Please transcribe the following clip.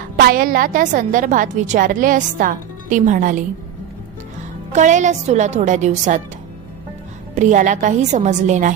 पायलला त्या संदर्भात विचारले असता ती म्हणाली, कळेलच तुला थोड्या दिवसात. प्रियाला काही समजले नाही.